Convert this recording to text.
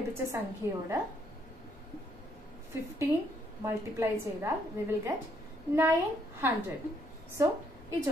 ലഭിച്ച സംഖ്യയോട് 15 മൾട്ടിപ്ലൈ ചെയ്താൽ we will get 900. So ഈ